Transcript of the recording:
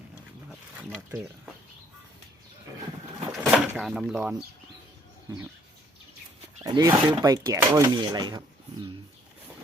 ครับมอเตอร์ การน้ำร้อน นี่ครับ อันนี้ซื้อไปแกะก็ไม่มีอะไรครับ